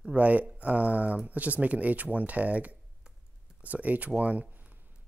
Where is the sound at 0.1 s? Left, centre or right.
Right.